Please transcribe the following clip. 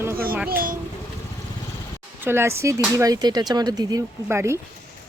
মাঠ। চলে আসছি দিদি বাড়িতে। এটা হচ্ছে আমাদের দিদির বাড়ি।